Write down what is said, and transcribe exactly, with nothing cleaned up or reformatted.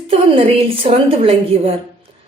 கிறிஸ்தவ நெறியில் சிறந்து விளங்கியவர்.